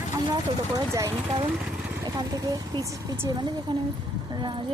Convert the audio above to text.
আমরা টোটো করে যাইনি, কারণ এখান থেকে পিছিয়ে মানে যেখানে।